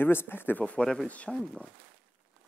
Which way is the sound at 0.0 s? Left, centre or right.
Left.